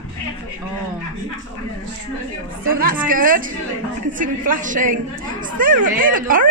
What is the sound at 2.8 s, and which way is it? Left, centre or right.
A woman's voice, right.